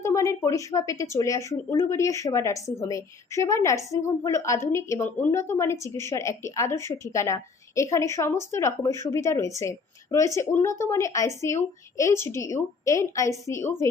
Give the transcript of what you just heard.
মানের পরিষেবা পেতে চলে আসুন উলুবেড়িয়া সেবা নার্সিংহোমে। সেবা নার্সিংহোম হলো আধুনিক এবং উন্নত মানের চিকিৎসার একটি আদর্শ ঠিকানা। এখানে সমস্ত রকমের সুবিধা রয়েছে। রয়েছে উন্নত মানের ICU, HDU, NICU.